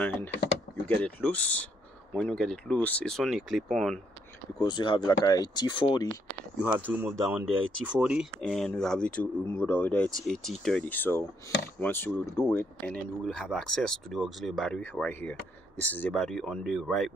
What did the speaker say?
And you get it loose. When you get it loose, it's only clip on because you have like a T40. You have to remove down the T40 and you have to remove down the T30. So once you do it, and then you will have access to the auxiliary battery right here. This is the battery on the right.